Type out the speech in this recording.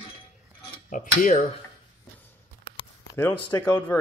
Up here, they don't stick out very